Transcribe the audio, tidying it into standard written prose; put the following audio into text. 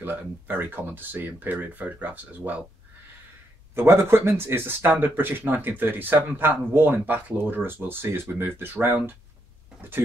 And very common to see in period photographs as well. The web equipment is the standard British 1937 pattern, worn in battle order, as we'll see as we move this round. The two